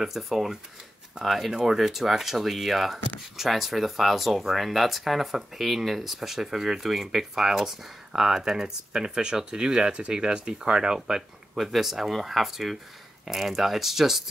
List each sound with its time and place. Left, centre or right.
0.0 s speech: centre
11.5 s speech: centre